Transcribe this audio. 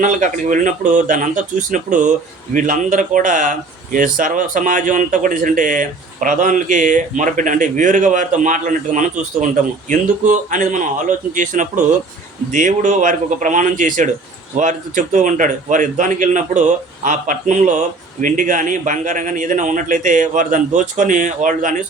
పట్టణాలకు అక్కడికి వెళ్ళినప్పుడు దాన్ని అంతా చూసినప్పుడు వీళ్ళందరూ కూడా ఈ సర్వ సమాజం అంతా కూడా ఏంటంటే ప్రధానులకి మొరపెట్టి, అంటే వేరుగా వారితో మాట్లాడినట్టుగా మనం చూస్తూ ఉంటాము. ఎందుకు అనేది మనం ఆలోచన చేసినప్పుడు దేవుడు వారికి ఒక ప్రమాణం చేశాడు. వారితో చెప్తూ ఉంటాడు, వారు యుద్ధానికి వెళ్ళినప్పుడు ఆ పట్టణంలో వెండి కానీ బంగారం కానీ ఏదైనా ఉన్నట్లయితే వారు దాన్ని దోచుకొని వాళ్ళు దాన్ని.